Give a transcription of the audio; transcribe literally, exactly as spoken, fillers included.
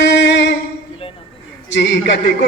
చీకటి.